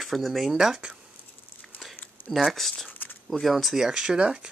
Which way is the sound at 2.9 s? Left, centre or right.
Left.